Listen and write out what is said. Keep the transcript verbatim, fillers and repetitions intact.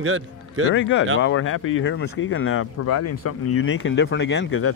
Good. Good. Very good. Yep. Well, we're happy you're here in Muskegon, uh, providing something unique and different again, because that's